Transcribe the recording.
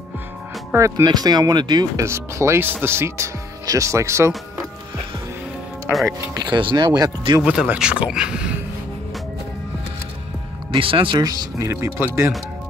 All right, the next thing I want to do is place the seat just like so. All right, because now we have to deal with electrical. These sensors need to be plugged in.